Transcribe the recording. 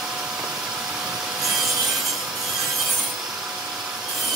(no speech)